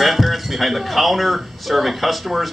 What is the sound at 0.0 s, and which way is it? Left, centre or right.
Speech, centre.